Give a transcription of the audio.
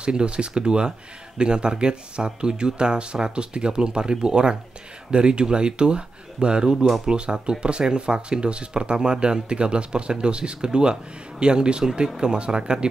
Dosis kedua dengan target 1.134.000 orang. Dari jumlah itu, baru 21% vaksin dosis pertama dan 13% dosis kedua yang disuntik ke masyarakat di.